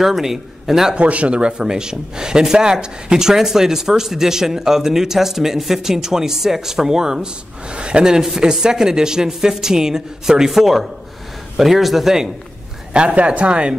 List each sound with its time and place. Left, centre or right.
0.0 s speech: centre
0.9 s speech: right; by 7.2 s centre
7.7 s speech: right; by 12.3 s centre
12.9 s speech: right